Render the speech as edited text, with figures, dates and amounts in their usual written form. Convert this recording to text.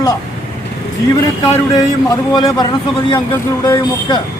ജീവനക്കാരുടെയും അതുപോലെ ഭരണസമിതി അംഗങ്ങളുടെയും ഒക്കെ.